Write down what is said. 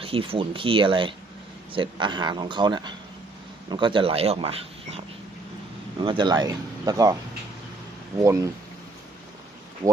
ขี้ฝุ่นขี้อะไร เสร็จอาหารของเขาเนี่ย มันก็จะไหลออกมานะครับ มันก็จะไหลแล้วก็ วน